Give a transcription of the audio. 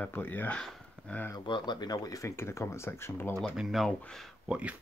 But yeah, well, let me know what you think in the comment section below. Let me know what you